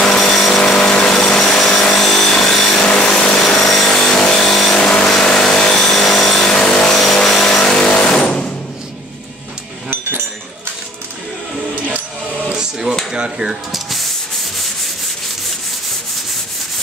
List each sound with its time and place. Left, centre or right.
0.0 s a sound: centre
1.5 s tools: centre
3.0 s power tool: centre
4.7 s vehicle: centre
6.0 s power tool: centre
6.5 s vehicle: centre
8.1 s a sound: centre
12.4 s a sound: centre
13.7 s rub: centre